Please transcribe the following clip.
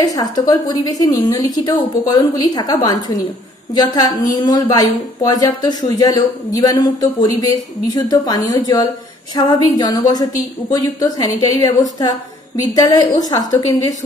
স্বাস্থ্যকর পরিবেশে নিম্নলিখিত উপকরণগুলি থাকা বাঞ্ছনীয়, যথা নির্মল বায়ু, পর্যাপ্ত সূর্যালোক, জীবাণুমুক্ত পরিবেশ, বিশুদ্ধ পানীয় জল, স্বাভাবিক জনবসতি, উপযুক্ত স্যানিটারি ব্যবস্থা, বিদ্যালয় ও স্বাস্থ্যকেন্দ্রের।